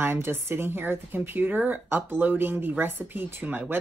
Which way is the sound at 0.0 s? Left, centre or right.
Right.